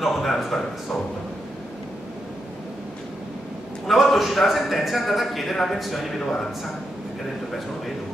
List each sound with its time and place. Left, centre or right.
0.0 s a man's voice: centre
3.8 s a man's voice: centre